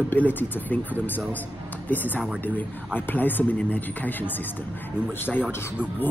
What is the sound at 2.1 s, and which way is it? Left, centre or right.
Speech, right.